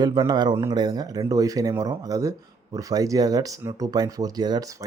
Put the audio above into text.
பேண்ட்னா வேறு ஒன்றும் கிடையாதுங்க. ரெண்டு ஒய்ஃபை நேம் வரும். அதாவது ஒரு 5 GHz, இன்னும் 2.4 GHz.